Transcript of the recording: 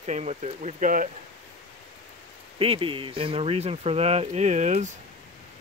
Came with it. We've got BBs, and the reason for that is